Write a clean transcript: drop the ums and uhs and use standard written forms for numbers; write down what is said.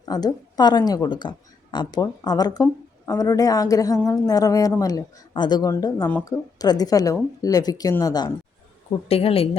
അത് പറഞ്ഞു കൊടുക്കാം. അപ്പോൾ അവർക്കും അവരുടെ ആഗ്രഹങ്ങൾ നിറവേറുമല്ലോ. അതുകൊണ്ട് നമുക്ക് പ്രതിഫലവും ലഭിക്കുന്നതാണ്. കുട്ടികളില്ല.